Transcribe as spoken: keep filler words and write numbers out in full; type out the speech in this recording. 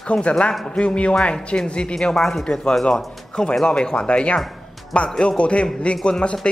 Không giật lag Realme u i trên giê tê Neo ba thì tuyệt vời rồi, không phải lo về khoản đấy nhá. Bạn có yêu cầu thêm Liên Quân Marketing.